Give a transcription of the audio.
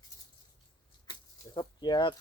เดี๋ยวครับเคลียร์